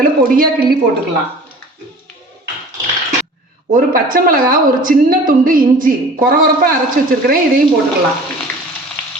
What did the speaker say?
பொடியாக கிள்ளி போட்டுக்கலாம். ஒரு பச்சை மிளகா, ஒரு சின்ன துண்டு இஞ்சி கொரகொரப்பாக அரைச்சி வச்சுருக்கிறேன், இதையும் போட்டுக்கலாம்.